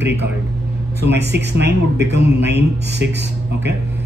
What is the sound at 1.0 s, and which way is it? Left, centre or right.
A man's voice, right.